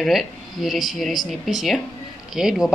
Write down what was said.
Hiris-hiris nipis ya. Okey, dua.